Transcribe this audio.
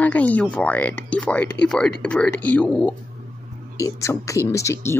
You fart, you fart, you fart, you fart, you. It's okay, Mr. E.